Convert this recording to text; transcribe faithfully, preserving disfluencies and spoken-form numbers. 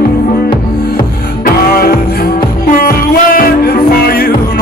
I will wait for you.